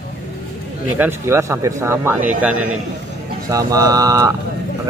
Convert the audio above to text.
Ini kan sekilas hampir sama nih ikannya nih sama.